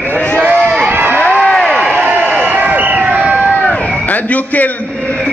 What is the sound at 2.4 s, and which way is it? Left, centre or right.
Crowd, right.